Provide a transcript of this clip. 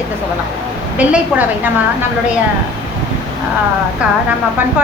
சொல்லலாம். வெள்ளை புடவை நம்மளுடைய நம்ம பண்பாடு.